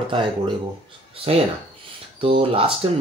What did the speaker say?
पड़ता है घोड़े को, सही है ना। तो लास्ट टाइम।